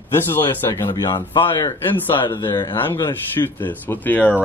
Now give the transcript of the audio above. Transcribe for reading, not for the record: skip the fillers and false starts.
This is, like I said, going to be on fire inside of there, and I'm going to shoot this with the air.